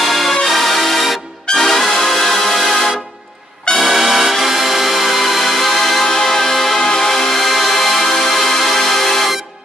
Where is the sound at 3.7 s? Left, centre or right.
Centre.